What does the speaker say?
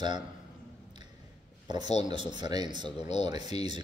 Profonda sofferenza, dolore fisico.